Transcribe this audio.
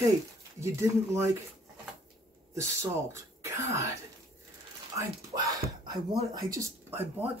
Hey, you didn't like the salt. God, I bought.